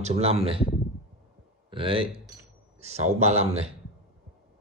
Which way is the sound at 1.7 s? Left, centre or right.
Centre.